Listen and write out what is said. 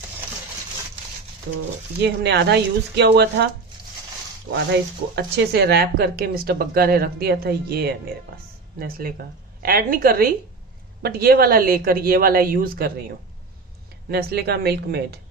तो ये हमने आधा यूज़ किया हुआ था, तो आधा इसको अच्छे से रैप करके मिस्टर बग्गा ने रख दिया था। ये है मेरे पास नेस्ले का, ऐड नहीं कर रही बट ये वाला लेकर ये वाला यूज़ कर रही हूँ, नेस्ले का मिल्क मेड।